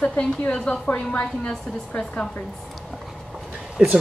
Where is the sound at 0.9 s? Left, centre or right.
Left.